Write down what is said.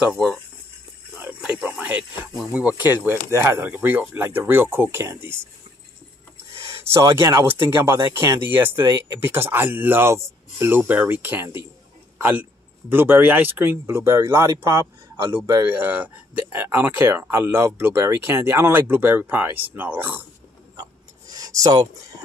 Stuff were paper on my head. When we were kids, they had like the real cool candies. So again, I was thinking about that candy yesterday because I love blueberry candy. Blueberry ice cream, blueberry lollipop, a blueberry. I don't care. I love blueberry candy. I don't like blueberry pies. No. No. So